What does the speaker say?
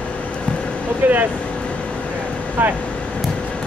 OK です。はい。